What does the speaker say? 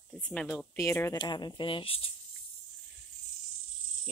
This is my little theater that I haven't finished.